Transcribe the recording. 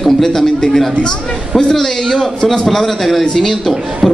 Completamente gratis. Muestra de ello son las palabras de agradecimiento.